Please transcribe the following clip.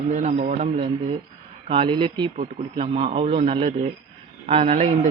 வந்து நம்ம உடம்புலேருந்து காலையில் டீ போட்டு குடிக்கலாமா, அவ்வளோ நல்லது. அதனால் இந்த.